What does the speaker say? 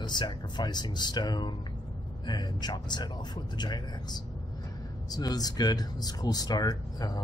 Sacrificing stone and chop his head off with the giant axe. So it's good. It's a cool start.